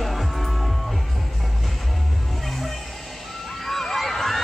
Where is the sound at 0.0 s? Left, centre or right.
Centre.